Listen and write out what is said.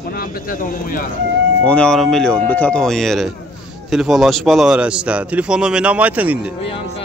Buni ham bitadi 10,5. 10,5 million bitadi yeri. Telefonlashib olaverasizlar. Telefon nomerini ham ayting endi.